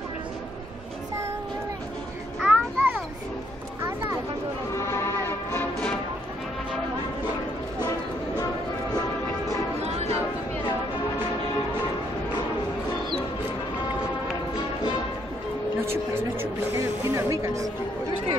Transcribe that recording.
No chupes, no chupes, que tiene hormigas. ¿Tú ves que hay